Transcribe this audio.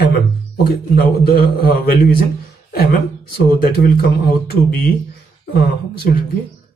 mm. Okay, now the value is in mm, so that will come out to be how much will it be?